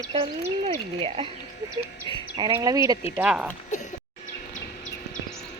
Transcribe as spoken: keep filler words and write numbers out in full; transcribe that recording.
ഒന്നുമില്ല. അങ്ങനെ ഞങ്ങളെ വീടെത്തിട്ടാ.